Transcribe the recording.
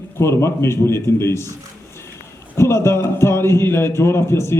Korumak mecburiyetindeyiz. Kula'da tarihiyle, coğrafyasıyla,